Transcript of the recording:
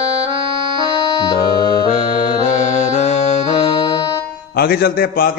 आगे चलते हैं पा।